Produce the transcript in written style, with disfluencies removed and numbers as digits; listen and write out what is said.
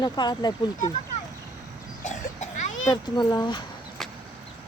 काळातला आहे पूल ते. तर तुम्हाला.